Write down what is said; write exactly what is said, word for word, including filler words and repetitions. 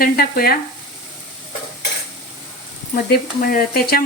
टाकूया. मध्ये त्याच्या.